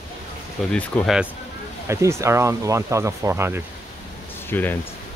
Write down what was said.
So this school has, I think it's around 1,400 students.